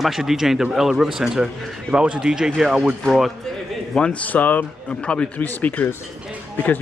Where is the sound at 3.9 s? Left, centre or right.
Centre.